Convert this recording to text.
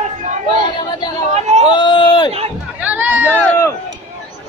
Oi.